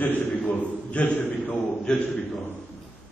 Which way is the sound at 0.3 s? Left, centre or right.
Left.